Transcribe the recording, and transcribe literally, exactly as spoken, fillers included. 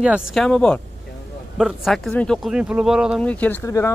Deyapsiz, kami bor. Bir sakkiz ming, to'qqiz ming puli bor odamga kelishtirib beramiz.